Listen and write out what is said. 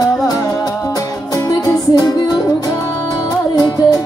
¿De qué sirvió rogarte?